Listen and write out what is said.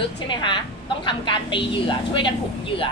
ใช่ไหมคะ ต้องทำการตีเหยื่อช่วยกันผูกเหยื่อ